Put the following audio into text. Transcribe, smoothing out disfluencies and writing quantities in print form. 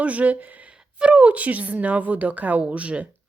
Wrócisz znowu do kałuży.